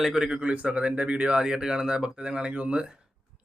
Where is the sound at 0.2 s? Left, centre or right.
Right.